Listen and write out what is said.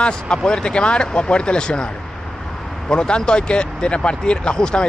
A poderte quemar o a poderte lesionar. Por lo tanto, hay que repartir la justa medida.